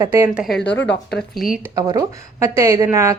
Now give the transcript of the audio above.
ಕತೆ ಅಂತ ಹೇಳಿದವರು ಡಾಕ್ಟರ್ ಫ್ಲೀಟ್ ಅವರು. ಮತ್ತು ಇದನ್ನು